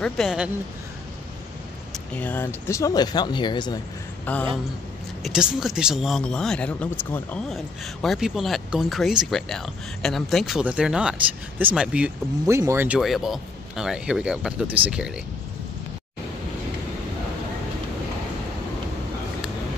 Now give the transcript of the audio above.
Been. And there's normally a fountain here, isn't it? Yeah. It doesn't look like there's a long line. I don't know what's going on. Why are people not going crazy right now? And I'm thankful that they're not. This might be way more enjoyable. All right, here we go. We're about to go through security.